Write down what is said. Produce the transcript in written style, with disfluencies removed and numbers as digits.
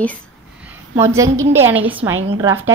മൊജങ്കിന്റെയാണ് guys Minecraft.